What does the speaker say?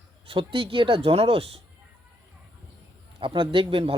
সত্যিই কি এটা জনরোষ? আপনারা দেখবেন।